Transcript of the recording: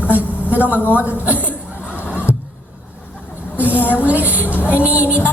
ไปไม่ต้องมาง้อเลยแหมมึงนี่ ไอ้นี่นี่ต